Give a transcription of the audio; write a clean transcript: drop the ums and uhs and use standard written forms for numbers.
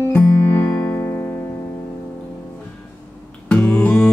Ku.